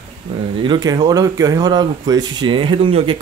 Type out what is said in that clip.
이렇게 어렵게 허락을 구해주신 해동역에.